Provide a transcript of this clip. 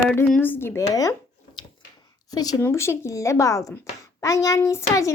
Gördüğünüz gibi saçını bu şekilde bağladım. Ben yani sadece